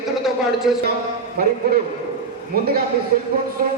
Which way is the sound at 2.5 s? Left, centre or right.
Right.